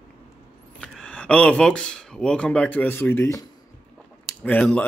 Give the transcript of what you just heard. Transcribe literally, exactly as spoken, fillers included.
Hello, folks. Welcome back to S V D. And